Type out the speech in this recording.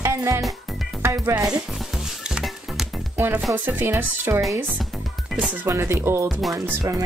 And then I read one of Josefina's stories. This is one of the old ones from